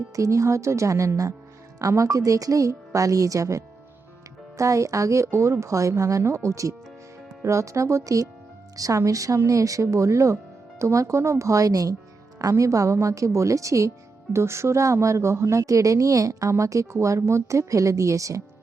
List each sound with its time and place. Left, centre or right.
0.2 s a woman's voice: right